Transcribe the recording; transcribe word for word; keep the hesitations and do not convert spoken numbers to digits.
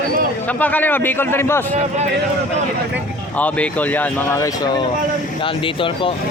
Saan pa kayo? Bicol na rin, boss? Oh, Bicol yan mga guys. So, yan dito na po.